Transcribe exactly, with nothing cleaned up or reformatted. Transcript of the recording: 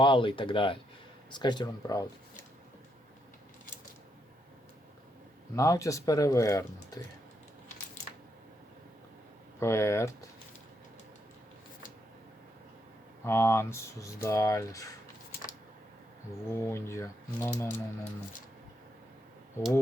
І так далі. Скажіть вам правду. Наутіс перевернутий. Перт. Ансус далі. Вуньо. Ну-ну-ну-ну-ну.